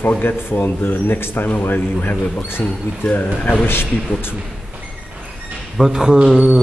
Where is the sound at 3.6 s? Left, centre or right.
Left.